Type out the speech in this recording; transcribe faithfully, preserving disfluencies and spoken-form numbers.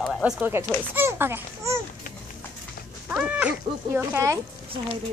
All right, let's go look at toys. Okay. Ah, Oop, oop, oop, you okay? Oop, oop. Sorry, baby.